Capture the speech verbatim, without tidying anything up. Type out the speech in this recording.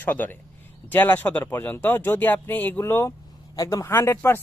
সদরে, জেলা সদর পর্যন্ত। যদি আপনি এগুলো একদম হান্ড্রেড পার্সেন্ট।